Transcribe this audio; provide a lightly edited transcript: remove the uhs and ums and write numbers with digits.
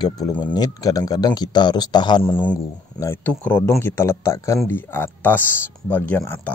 30 menit, kadang-kadang kita harus tahan menunggu. Nah, itu kerodong kita letakkan di atas bagian atas.